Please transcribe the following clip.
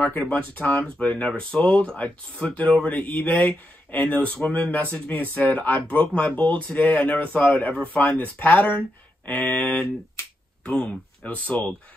Market a bunch of times, but it never sold. I flipped it over to eBay, and this woman messaged me and said, I broke my bowl today. I never thought I would ever find this pattern, and boom, it was sold.